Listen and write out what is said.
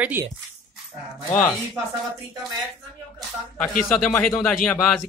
Perdia. Ah, mas Ó. aí passava 30 metros, a minha alcançava. Aqui só deu uma arredondadinha básica.